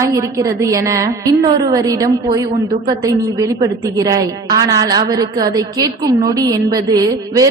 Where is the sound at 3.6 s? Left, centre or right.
Centre.